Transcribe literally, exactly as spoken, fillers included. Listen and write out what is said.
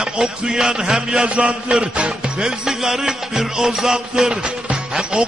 Hem okuyan hem yazandır. Fevzi Garip bir ozandır. Hem